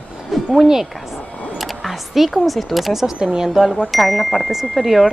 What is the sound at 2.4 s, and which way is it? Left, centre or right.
Speech, centre.